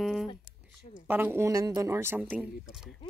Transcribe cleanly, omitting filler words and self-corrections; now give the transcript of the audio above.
Parang unan doon or something.